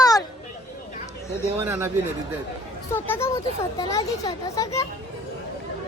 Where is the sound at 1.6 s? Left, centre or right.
Centre.